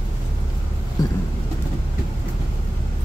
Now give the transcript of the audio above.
(no speech)